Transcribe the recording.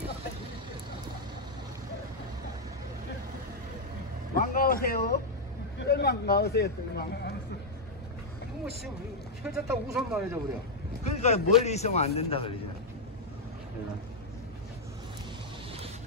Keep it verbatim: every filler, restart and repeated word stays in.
망가오세요. 뜰망 가오세요, 뜰망. 이거 뭐, 씨, 펴졌다 우산만 해줘 그래요. 그러니까 멀리 있으면 안 된다 그러죠. 예.